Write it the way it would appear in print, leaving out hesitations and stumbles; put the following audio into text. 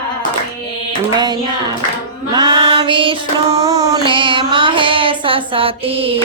રે. બન્યા બ્રહ્મા વિષ્ણુ ને મહેશ સતી.